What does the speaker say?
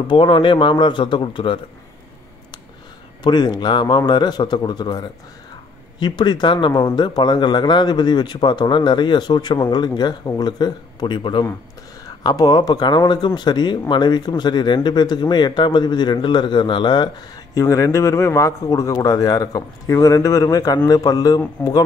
போனோடனே மாமனார் சொத்தை கொடுத்துருவார். புரியுதுங்களா? மாமனார் சொத்தை கொடுத்துருவார். இப்படித்தான் நம்ம வந்து பலன்கள் லக்னாதிபதி வச்சு பார்த்தோம்னா நிறைய சூட்சமங்கள் இங்கே உங்களுக்கு பிடிபடும். அப்போது இப்போ கணவனுக்கும் சரி மனைவிக்கும் சரி ரெண்டு பேர்த்துக்குமே எட்டாம் அதிபதி ரெண்டில் இருக்கிறதுனால இவங்க ரெண்டு பேருமே வாக்கு கொடுக்கக்கூடாது யாருக்கும். இவங்க ரெண்டு பேருமே கண் பல்லு முகம்.